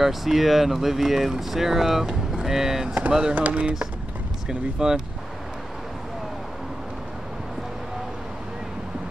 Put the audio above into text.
Garcia and Olivier Lucero and some other homies. It's gonna be fun.